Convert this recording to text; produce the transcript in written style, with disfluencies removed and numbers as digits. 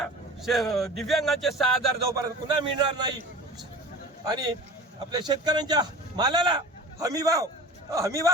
दिव्यांगांचे 6,000 जोपर्यंत पुन्हा मिळणार नाही आणि आपल्या शेतकऱ्यांच्या मालाला हमीभाव.